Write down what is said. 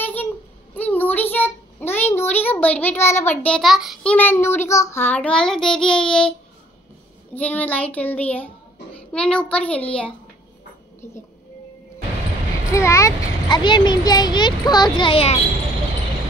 लेकिन नूरी का बर्थडे वाला बर्थडे था, नहीं मैंने नूरी को हार्ट वाला दे दिया, ये जिनमें लाइट चल रही है, मैंने ऊपर खेल लिया। ठीक है, तो अभी हम इंडिया गेट पहुंच गए हैं।